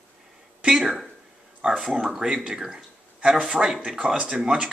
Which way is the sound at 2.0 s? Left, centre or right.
Centre.